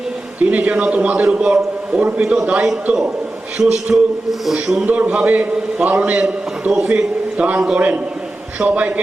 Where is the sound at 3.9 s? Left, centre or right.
Centre.